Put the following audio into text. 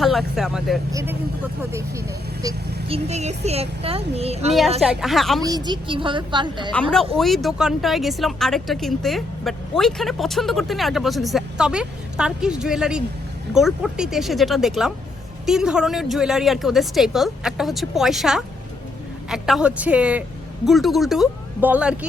ভাল লাগছে আমাদের। এটা কিন্তু কোথাও দেখিনি, কিনতে গেছি একটা নিয়ে নিয়ে আসা। হ্যাঁ, রিজিক কিভাবে পাল্টায়। আমরা ওই দোকানটায় গেছিলাম আরেকটা কিনতে, বাট ওইখানে পছন্দ করতে নিয়ে আরেকটা পছন্দ হয়েছে। তবে টার্কিশ জুয়েলারি গোল্ডপট্টিতে এসে যেটা দেখলাম, তিন ধরনের জুয়েলারি আর কি ওদের স্টেপল। একটা হচ্ছে পয়সা, একটা হচ্ছে গুলটু গুলটু বল আর কি।